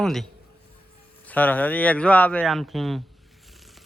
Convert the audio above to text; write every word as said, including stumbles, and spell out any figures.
સરસ. હજી એક જો આવે આમથી.